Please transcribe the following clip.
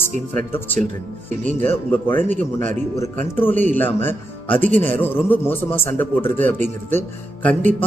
In front of children. நீங்க உங்க குழந்தைங்க முன்னாடி ஒரு கண்ட்ரோலே இல்லாம அதிக நேரம் ரொம்ப மோசமா சண்டை போடுறது அப்படிங்கிறது கண்டிப்பா.